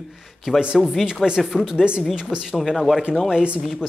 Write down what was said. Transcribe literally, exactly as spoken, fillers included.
Que vai ser o vídeo que vai ser fruto desse vídeo que vocês estão vendo agora, que não é esse vídeo que